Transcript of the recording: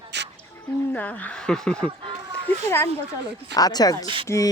না, কিছু আনবো, চলো। আচ্ছা, কি?